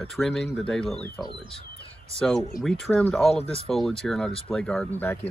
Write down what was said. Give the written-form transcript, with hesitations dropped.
Trimming the daylily foliage. So we trimmed all of this foliage here in our display garden back in